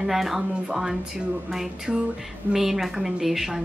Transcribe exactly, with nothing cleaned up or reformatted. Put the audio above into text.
And then I'll move on to my two main recommendations.